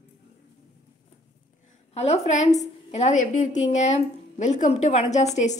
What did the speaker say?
Hello friends, எல்லோரும் எப்படி இருக்கீங்க? Welcome to Vanaja's taste.